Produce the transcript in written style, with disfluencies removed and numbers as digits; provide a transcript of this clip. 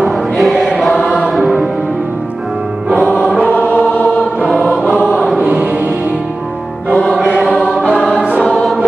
けばんもろともに延岡。